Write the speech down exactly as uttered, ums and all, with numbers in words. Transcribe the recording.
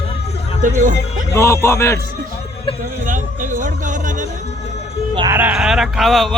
તમે નો કોમેન્ટ્સ. તમે તમે ઓળખો વરરાજાને? મારા હારા ખાવા.